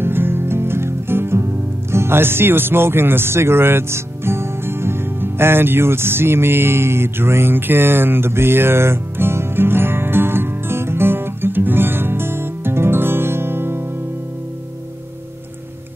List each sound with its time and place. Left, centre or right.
0.0 s music: right